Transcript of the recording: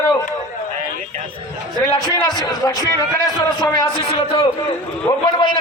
శ్రీ లక్ష్మీ వెంకటేశ్వర స్వామి ఆశీస్సులతో ఒబ్బడిపోయిన.